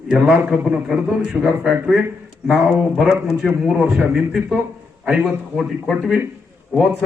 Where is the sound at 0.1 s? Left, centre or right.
Centre.